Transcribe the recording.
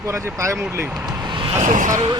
कोणाचे पाय मोडले, असे सर्व.